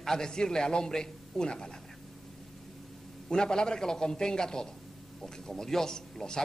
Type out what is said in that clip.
A decirle al hombre una palabra. Una palabra que lo contenga todo, porque como Dios lo sabe.